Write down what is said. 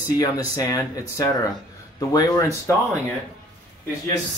See on the sand, etc. The way we're installing it is just